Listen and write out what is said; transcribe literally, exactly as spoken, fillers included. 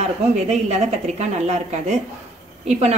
இருக்கும். விதை இல்லாத கத்திரிக்காய் நல்லா இருக்காது. இப்போ நான்